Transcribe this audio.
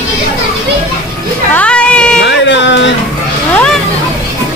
Hi.